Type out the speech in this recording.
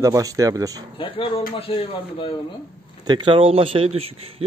De başlayabilir. Tekrar olma şeyi var mı dayı onun? Tekrar olma şeyi düşük.